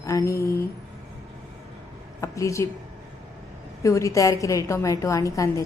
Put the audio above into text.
आणि आपली जी प्युरी तयार केलेली टोमॅटो आणि कांद्याची.